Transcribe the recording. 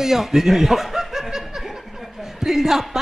York. Di New York. Perindapan.